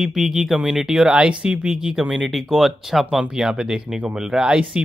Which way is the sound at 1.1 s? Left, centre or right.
Right.